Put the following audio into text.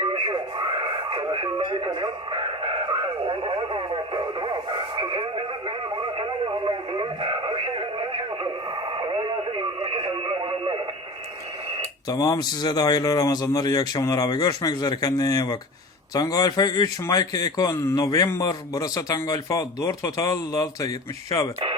Görüşüyor. Kendisini ben iyi tanıyorum. Onu daha sonra tamam. Sesini duyduk, benim bana selam olsun diye. Her şey göndermiş olsun. Kolay gelsin. İyi hayırlı Ramazanlar. Tamam, size de hayırlı Ramazanlar, iyi akşamlar abi. Görüşmek üzere, kendine iyi bak. Tango Alfa 3 Mike Echo November. Burası Tango Alfa 4 Hotel Delta 73 abi.